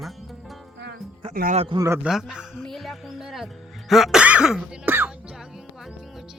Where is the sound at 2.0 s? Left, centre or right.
Centre.